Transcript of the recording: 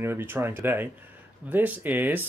I'm going to be trying today. This is